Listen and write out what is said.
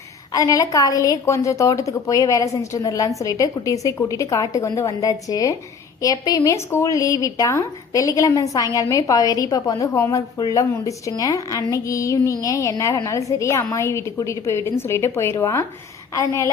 அதனால காலையிலேயே கொஞ்சம் தோட்டத்துக்கு போய் வேலை செஞ்சுட்டு வந்துடலான்னு சொல்லிட்டு குட்டீஸை கூட்டிகிட்டு காட்டுக்கு வந்து வந்தாச்சு. எப்பயுமே ஸ்கூல் லீவ் விட்டால் வெள்ளிக்கிழமை சாயங்காலமே பெரிய பாப்பா வந்து ஹோம்ஒர்க் ஃபுல்லாக முடிச்சிட்டுங்க. அன்னைக்கு ஈவினிங்கு என்ன ஆனாலும் சரி அம்மாயி வீட்டுக்கு கூட்டிகிட்டு போய்விட்டுன்னு சொல்லிட்டு போயிடுவான். அதனால.